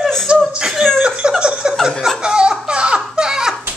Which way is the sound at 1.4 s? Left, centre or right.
Centre.